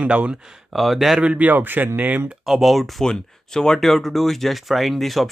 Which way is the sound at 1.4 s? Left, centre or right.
Right.